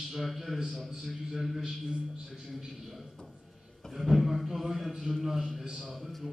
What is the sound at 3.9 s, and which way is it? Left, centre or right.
A man's voice, centre.